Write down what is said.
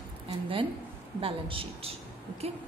And then balance sheet. Okay.